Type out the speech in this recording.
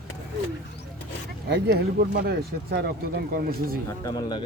এই যে হেলিপোর্ট মাঠে স্বেচ্ছায় রক্তদান কর্মসূচি। লাগে।